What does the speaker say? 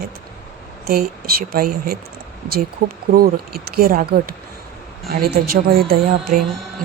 ते शिपाई आहेत जे खूप क्रूर, इतके रागट आणि त्यांच्यामध्ये दया, प्रेम.